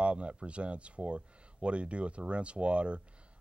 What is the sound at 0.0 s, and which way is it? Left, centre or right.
Speech, right.